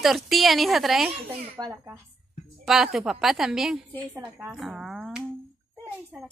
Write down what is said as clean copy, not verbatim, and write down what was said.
Tortilla ni se trae. Está mi papá a la casa. Para tu papá también. Sí, está en la casa. Ah. Sí, ahí está la